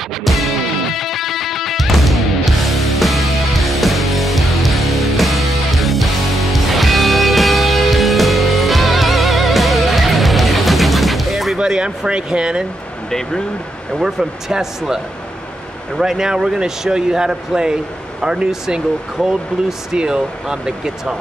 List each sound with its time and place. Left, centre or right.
0.2 s music: centre
11.5 s speech: centre
13.9 s speech: centre
16.0 s speech: centre
19.9 s speech: centre